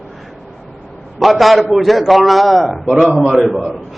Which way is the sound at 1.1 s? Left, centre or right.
Centre.